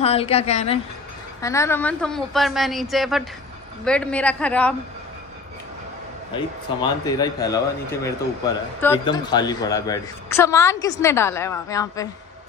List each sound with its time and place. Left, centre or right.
0.0 s a woman's voice: centre
6.3 s speech: centre